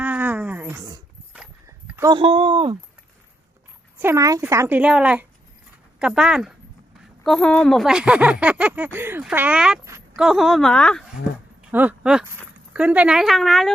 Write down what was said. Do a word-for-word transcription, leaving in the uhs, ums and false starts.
Go home ใช่ไหมภาษาอังกฤษเรียกอะไร กลับบ้าน Go home หมดแฟแฟด Go home เหรอเออเออขึ้นไปไหนทางนั้นลูก?